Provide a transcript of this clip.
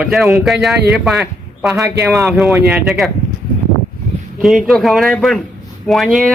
અત્યારે હું કઈ જાય એ પાહા કેવા આવશો અહીંયા છે કે ખીચ તો ખવડાય પણ પોની.